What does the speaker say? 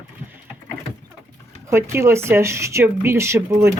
Хотілося, щоб більше було.